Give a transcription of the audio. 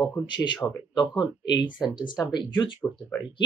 কখন শেষ হবে, তখন এই সেন্টেন্সটা আমরা ইউজ করতে পারি কি?